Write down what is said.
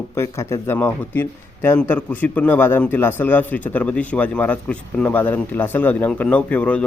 रुपये खात्यात जमा होतील. त्यानंतर कृषी उत्पन्न बाजार समिती लासलगाव, श्री छत्रपती शिवाजी महाराज कृषी उत्पन्न बाजार समिती लासलगाव, दिनांक 9 फेब्रुवारी.